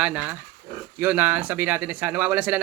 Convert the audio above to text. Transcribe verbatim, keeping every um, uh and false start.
Na yun na sabihin natin sa nawawala sila.